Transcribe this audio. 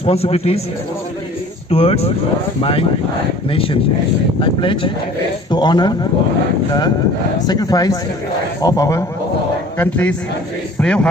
Responsibilities towards my nation. I pledge to honor the sacrifice of our country's brave.